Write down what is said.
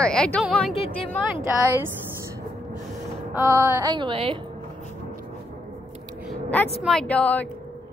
I don't want to get demonetized. Anyway. That's my dog.